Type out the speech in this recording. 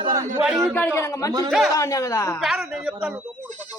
నువ్వు అడిగిన కాడికి నాకు మంచి చెప్తా అన్నా కదా. నేను చెప్తాను.